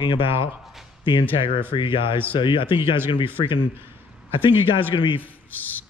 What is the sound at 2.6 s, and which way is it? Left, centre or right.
Speech, right.